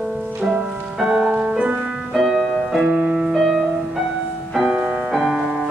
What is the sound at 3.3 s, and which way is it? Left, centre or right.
Music, centre.